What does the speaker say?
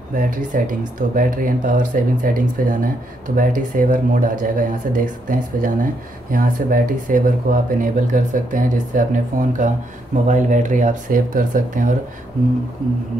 Battery settings, तो battery and power saving settings पे जाना है, तो battery saver mode आ जाएगा। यहाँ से देख सकते हैं, इस पे जाना है। यहाँ से बैटरी सेवर को आप इनेबल कर सकते हैं, जिससे अपने फ़ोन का मोबाइल बैटरी आप सेव कर सकते हैं और।